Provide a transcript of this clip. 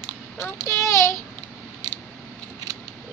Okay.